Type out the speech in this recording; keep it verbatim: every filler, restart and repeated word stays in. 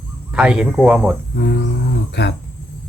ใครเห็นกลัวหมด อ๋อครับ